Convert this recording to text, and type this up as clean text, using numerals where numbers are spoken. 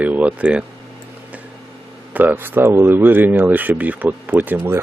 Так, вставили, вирівняли, щоб їх потім легко.